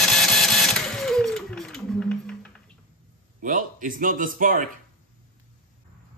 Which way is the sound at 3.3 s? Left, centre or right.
Right.